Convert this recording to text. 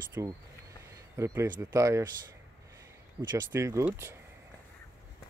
To replace the tires, which are still good.